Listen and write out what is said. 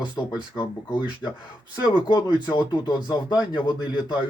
Севастопольська колишня. Все виконується отут от завдання, вони літають.